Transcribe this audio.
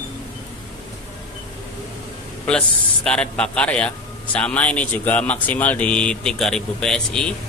Plus karet bakar ya. Sama ini juga maksimal di 3000 PSI.